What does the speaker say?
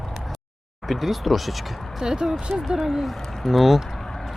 Підріс трошечки. Та это вообще здоровее. Ну.